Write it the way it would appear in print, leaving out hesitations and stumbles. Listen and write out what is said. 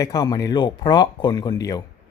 ได้เข้ามาในโลกเพราะคนคนเดียว